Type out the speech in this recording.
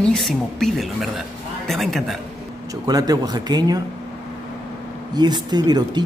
Buenísimo, pídelo, en verdad. Te va a encantar. Chocolate oaxaqueño y este virotito.